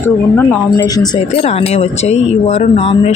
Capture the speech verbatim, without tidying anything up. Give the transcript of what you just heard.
ఉన్న నామినేషన్స్ అయితే రానే వచ్చాయి. ఈ వారం నామినేషన్.